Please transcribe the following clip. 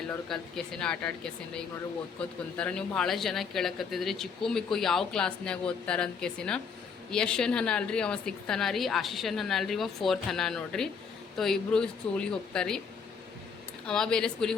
ಎಲ್ಲರೂ ಕಲ್ತ್ ಕೇಸಿನ ಆಟ ಆಡ್ ಕೇಸಿನ ಈಗ ನೋಡ್ರಿ ಓದ್ಕೋತ ಕುಂತಾರ. ನೀವು ಭಾಳ ಜನ ಕೇಳಕತ್ತಿದ್ರಿ, ಚಿಕ್ಕು ಮಿಕ್ಕು ಯಾವ ಕ್ಲಾಸ್ನ್ಯಾಗ ಓದ್ತಾರ ಅಂತ ಕೇಸಿನ. ಯಶನ್ ಹನ ಅಲ್ರಿ, ಅವ ಸಿಕ್ಸ್ತ್ ಹನ ರೀ. ಆಶೀಶನ್ ಹನ ಅಲ್ರಿ, ಅವ ಫೋರ್ತ್ ಹನ ನೋಡ್ರಿ. ತೋ ಇಬ್ರು ಸ್ಕೂಲಿಗೆ ಹೋಗ್ತಾರೆ. ಅವ ಬೇರೆ ಸ್ಕೂಲಿಗೆ.